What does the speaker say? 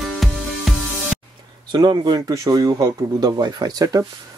So now I'm going to show you how to do the Wi-Fi setup.